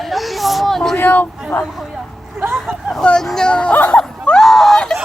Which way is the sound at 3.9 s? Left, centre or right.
Centre.